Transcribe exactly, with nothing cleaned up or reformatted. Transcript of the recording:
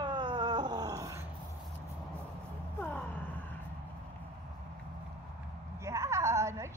Yeah, nice.